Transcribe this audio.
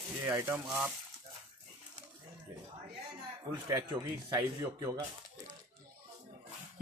ये आइटम आप full stretch होगी, साइज भी ओके होगा।